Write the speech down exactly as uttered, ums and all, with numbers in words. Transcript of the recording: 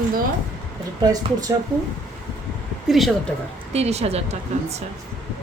সুন্দর। এটার প্রাইস পড়ছে আপু তিরিশ হাজার টাকা। তিরিশ হাজার টাকা, আচ্ছা।